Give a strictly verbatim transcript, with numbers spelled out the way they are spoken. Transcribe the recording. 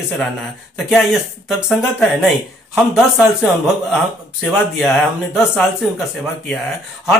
से रहना है। तो क्या ये तर्कसंगत है? नहीं। हम दस साल से अनुभव सेवा दिया है, हमने दस साल से उनका सेवा किया है। हर।